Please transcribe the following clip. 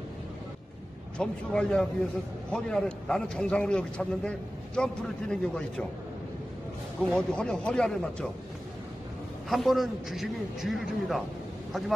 점수 관리하기 위해서 허리 아래, 나는 정상으로 여기 찼는데 점프를 뛰는 경우가 있죠. 그럼 어디 허리 아래 맞죠? 한 번은 주심이 주의를 줍니다. 하지만.